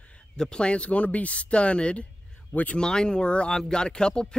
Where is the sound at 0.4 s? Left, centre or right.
Centre.